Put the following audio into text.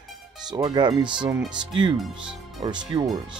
So I got me some Skewes or skewers.